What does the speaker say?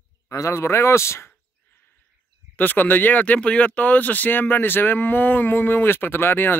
Donde están los borregos. Entonces cuando llega el tiempo de lluvia, todo eso siembran y se ve muy, muy, muy, muy espectacular, lleno.